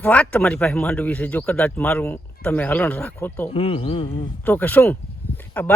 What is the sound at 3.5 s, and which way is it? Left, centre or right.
Speech, left.